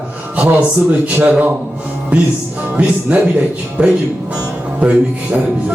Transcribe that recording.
Hasılı kelam biz ne bilek begim, büyükler bilir.